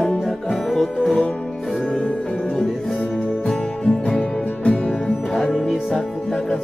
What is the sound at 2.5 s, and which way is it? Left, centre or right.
Music, centre.